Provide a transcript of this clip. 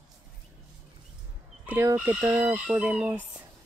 Creo que todos podemos.